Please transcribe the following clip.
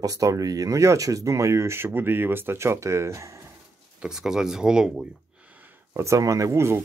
Поставлю її. Ну, я щось думаю, що буде її вистачати, так сказати, з головою. Оце в мене вузол.